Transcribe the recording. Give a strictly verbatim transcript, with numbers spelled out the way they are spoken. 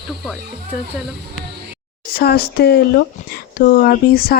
একটু পরে। তো চলো। সাজতে এলো, তো আমি।